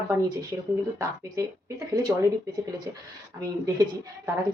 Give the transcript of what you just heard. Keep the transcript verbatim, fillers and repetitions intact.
বানিয়েছে, সেরকম কিন্তু তাক পেতে পেতে ফেলেছে, অলরেডি পেতে ফেলেছে, আমি দেখেছি। তারা।